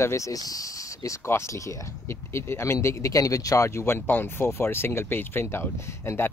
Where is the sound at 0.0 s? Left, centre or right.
Left.